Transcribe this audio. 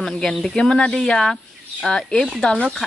Man·gen. Dakeminade ia app download.